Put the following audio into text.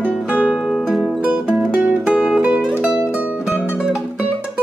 (no speech)